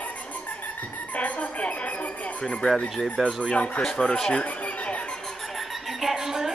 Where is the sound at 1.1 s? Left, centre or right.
Left.